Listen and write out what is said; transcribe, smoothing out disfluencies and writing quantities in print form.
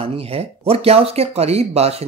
है और क्या उसके करीब बाशिंदे।